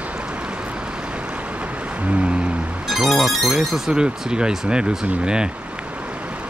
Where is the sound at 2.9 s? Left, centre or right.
Centre.